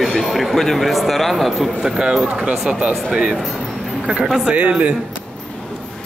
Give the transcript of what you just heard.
Приходим в ресторан, а тут такая вот красота стоит. Как коктейли.